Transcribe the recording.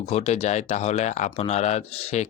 ঘটে যায়, তাহলে আপনারা সে